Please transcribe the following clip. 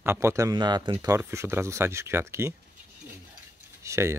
A potem na ten torf już od razu sadzisz kwiatki? Siejesz.